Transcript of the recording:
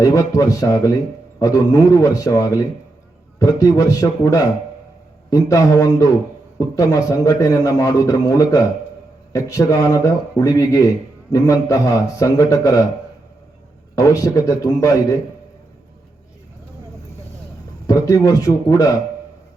50 ವರ್ಷ ಆಗಲಿ, ಅದು 100 ವರ್ಷವಾಗಲಿ, ಪ್ರತಿ ವರ್ಷ ಕೂಡ ಇಂತಹ ಒಂದು ಉತ್ತಮ ಸಂಘಟನೆಯನ್ನು ಮಾಡುವುದರ ಮೂಲಕ ಯಕ್ಷಗಾನದ ಉಳಿವಿಗೆ ನಿಮ್ಮಂತಹ ಸಂಘಟಕರ ಅವಶ್ಯಕತೆ ತುಂಬ ಇದೆ. ಪ್ರತಿ ವರ್ಷವೂ ಕೂಡ.